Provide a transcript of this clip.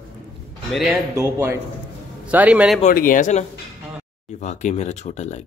मेरे हैं 2 पॉइंट, सारी मैंने पॉइंट किए हैं ऐसे ना। ये वाकई मेरा छोटा लाइक।